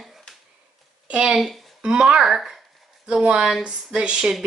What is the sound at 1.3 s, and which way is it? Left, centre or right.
Speech, centre.